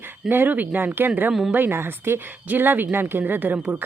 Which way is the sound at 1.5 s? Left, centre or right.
Right.